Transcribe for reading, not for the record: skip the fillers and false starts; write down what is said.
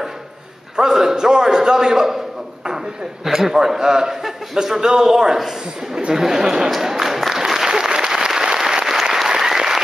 President George W. Pardon, Mr. Bill Lawrence.